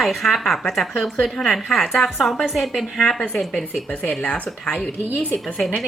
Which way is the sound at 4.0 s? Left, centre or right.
Left.